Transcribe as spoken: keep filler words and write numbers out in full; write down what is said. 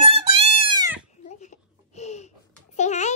Say hi.